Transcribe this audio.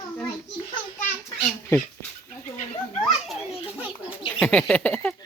กินกัน